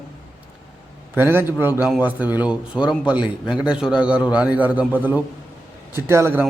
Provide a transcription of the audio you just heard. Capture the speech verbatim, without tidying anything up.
పెనుగంచిప్రోలు గ్రామ వాస్తవ్యులు సూరంపల్లి వెంకటేశ్వరరావు గారు, రాణి గారు దంపతులు, చిట్యాల గ్రామ.